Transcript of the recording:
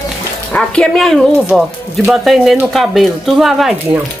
Aqui é minha luva, ó, de botar Inês no cabelo, tudo lavadinho.